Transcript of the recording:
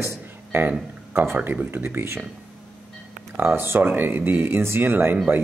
And comfortable to the patient. The incision line by